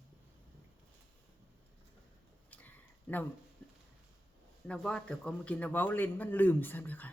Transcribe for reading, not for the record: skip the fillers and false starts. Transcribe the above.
นะว่าแต่ก็เมื่อกี้นะเว้าเล่นมันลืมซะด้วยค่ะ